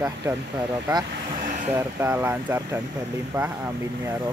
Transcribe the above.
Dan barokah serta lancar dan berlimpah. Amin ya.